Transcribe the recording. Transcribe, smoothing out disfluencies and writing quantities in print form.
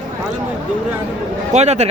কয় দাঁতের?